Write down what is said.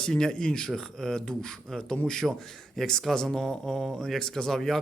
Спасіння інших душ, тому що, як сказав.